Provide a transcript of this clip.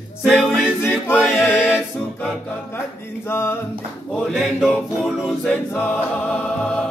Se wizi kwa Yesu kaka, kadi Nzambi olendo vuluza e nza.